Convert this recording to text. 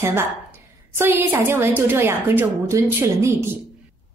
万。所以贾静雯就这样跟着吴敦去了内地。